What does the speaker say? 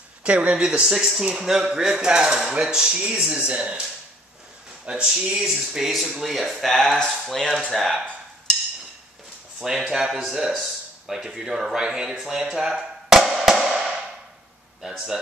Okay, we're gonna do the 16th note grid pattern with cheeses in it. A cheese is basically a fast flam tap. A flam tap is this. Like if you're doing a right-handed flam tap, that's